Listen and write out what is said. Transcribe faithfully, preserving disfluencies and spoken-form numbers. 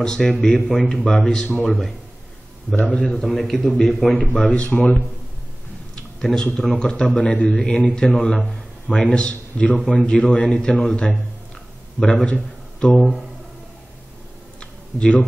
મળશે બે પોઈન્ટ બાવીસ મોલ ભાઈ, બરાબર છે? તો તમને કીધું બે પોઈન્ટ બાવીસ મોલ, તેને સૂત્રનો કર્તા બનાવી દીધું. N ઇથેનોલના minus zero point zero n ethanol થાય, બરાબર છે? તો ઝીરો.